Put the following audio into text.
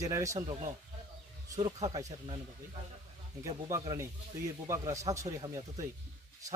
Generation rokno surokha kaisa rwnani bagwi. Hinkhe bubagrani twi bubagra sak sori hamya twtwi.